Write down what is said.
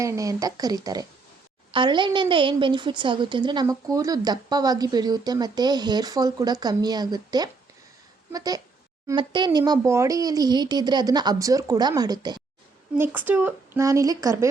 ಎಣ್ಣೆ ಅಂತ ಕರೀತಾರೆ. ಹರಳೆಣ್ಣೆಯಿಂದ ಏನು ಬೆನಿಫಿಟ್ಸ್ ಆಗುತ್ತೆ ಅಂದರೆ, ನಮ್ಮ ಕೂದಲು ದಪ್ಪವಾಗಿ ಬೆಳೆಯುತ್ತೆ ಮತ್ತು ಹೇರ್ ಫಾಲ್ ಕೂಡ ಕಮ್ಮಿ ಆಗುತ್ತೆ. ಮತ್ತು ನಿಮ್ಮ ಬಾಡಿಯಲ್ಲಿ ಹೀಟ್ ಇದ್ದರೆ ಅದನ್ನು ಅಬ್ಸರ್ವ್ ಕೂಡ ಮಾಡುತ್ತೆ. ನೆಕ್ಸ್ಟು ನಾನಿಲ್ಲಿ ಕರ್ಬೇವು.